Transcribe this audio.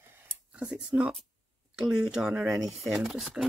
because it's not glued on or anything. I'm just going